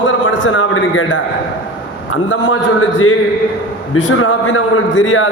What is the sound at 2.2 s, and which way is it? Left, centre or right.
A man's voice, left.